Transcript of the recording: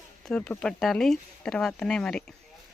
తూర్పు పట్టాలి, తర్వాతనే మరి.